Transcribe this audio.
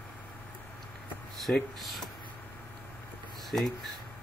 6 6.